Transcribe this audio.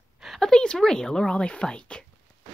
Are these real or are they fake?